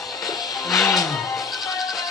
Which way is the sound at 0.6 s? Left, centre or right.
Centre.